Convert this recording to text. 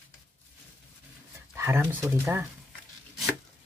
바람 소리가.